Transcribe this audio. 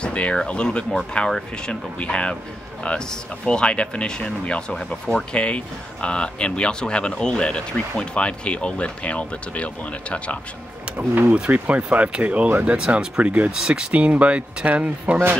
They're a little bit more power efficient, but we have a full high definition. We also have a 4K, and we also have an OLED, a 3.5K OLED panel that's available in a touch option. Ooh, 3.5K OLED, that sounds pretty good. 16 by 10 format?